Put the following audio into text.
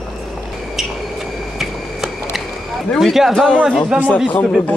Lucas, va moins vite, s'il te plaît.